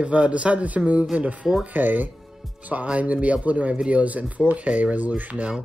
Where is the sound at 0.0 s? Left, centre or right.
Right.